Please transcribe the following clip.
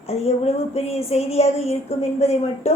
அது எவ்வளவு பெரிய செய்தியாக இருக்கும் என்பதை மட்டும்.